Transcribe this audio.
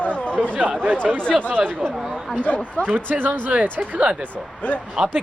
경준아, 내가 정신이 없어가지고. 안 적었어? 교체 선수의 체크가 안 됐어. 앞에.